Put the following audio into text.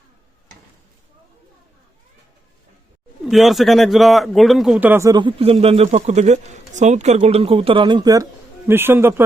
Viewers, এখানে একজোড়া golden কবুতর আছে রফিক পিজন ব্র্যান্ডের পক্ষ থেকে। চমৎকার গোল্ডেন কবুতর, রানিং পেয়ার, নিঃসন্দেহে। আপনারা।